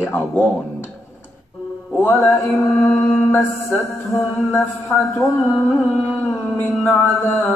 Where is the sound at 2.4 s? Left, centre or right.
Left.